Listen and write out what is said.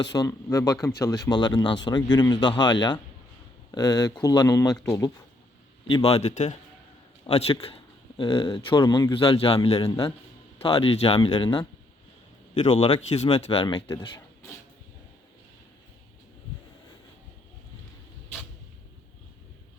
Ve bakım çalışmalarından sonra günümüzde hala kullanılmakta olup ibadete açık Çorum'un güzel camilerinden, tarihi camilerinden bir olarak hizmet vermektedir.